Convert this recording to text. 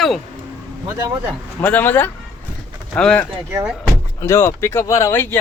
કેવું? મજા મજા. મજા મજા. હવે કહેવાય. જો પિકઅપ વાળા વહી ગયા.